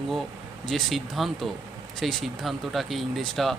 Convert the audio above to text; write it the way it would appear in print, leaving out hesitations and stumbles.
যে সিদ্ধান্ত, সেই সিদ্ধান্তটাকে ইংরেজরা।